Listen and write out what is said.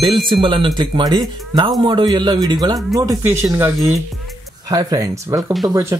Bell symbol ಅನ್ನು click ಮಾಡಿ, ನಾವು ಮಾಡೋ ಎಲ್ಲ ವಿಡಿಯೋಗಳ ನೋಟಿಫಿಕೇಶನ್ಗಾಗಿ. Hi friends, welcome to my channel.